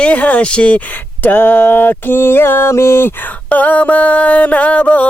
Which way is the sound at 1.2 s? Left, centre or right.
Left.